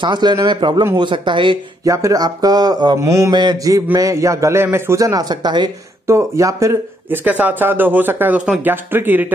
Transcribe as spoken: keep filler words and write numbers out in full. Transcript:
सांस लेने में प्रॉब्लम हो सकता है, या फिर आपका मुंह में, जीभ में या गले में सूजन आ सकता है। तो या फिर इसके साथ साथ हो सकता है दोस्तों गैस्ट्रिक इरिटेशन।